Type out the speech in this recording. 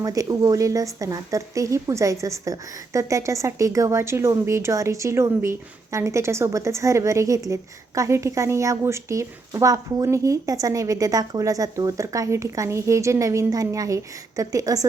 मध्ये उगवलेलं असतं ना, तर तेही पूजायचं असतं. तर त्याच्यासाठी गव्हाची लोंबी, ज्वारीची लोंबी आणि त्याच्यासोबतच हरभरे घेतलेत. काही ठिकाणी या गोष्टी वाफवूनही त्याचा नैवेद्य दाखवला जातो, तर काही ठिकाणी हे जे नवीन धान्य आहे तर ते असं.